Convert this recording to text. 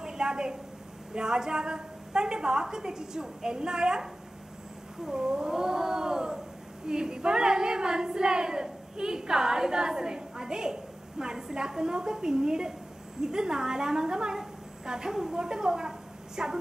ഇല്ലാതെ രാജാവ് തന്റെ വാക്ക് തെറ്റിച്ചു എന്നായാൽ? ഓ, ഇപ്പോഴല്ലേ മനസ്സിലായത് ഈ കാളിദാസനെ. അതെ, മനസ്സിലാക്കുന്നതൊക്കെ പിന്നീട്. ഇത് നാലാമംഗമാണ്. കഥ മുമ്പോട്ട് പോകണം.